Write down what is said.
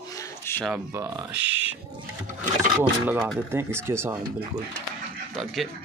शाबाश। इसको हम लगा देते हैं इसके साथ बिल्कुल, ताकि।